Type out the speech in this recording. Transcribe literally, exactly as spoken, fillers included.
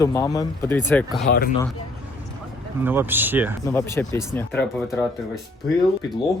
До мами. Подивіться, як гарно. Ну вообще, ну вообще пісня. Треба повитирати весь пил, підлогу.